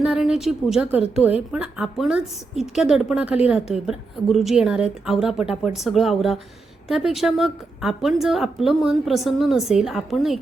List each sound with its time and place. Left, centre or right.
0.0 s a woman's voice: centre